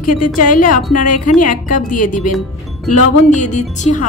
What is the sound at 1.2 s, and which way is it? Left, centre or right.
Speech, left.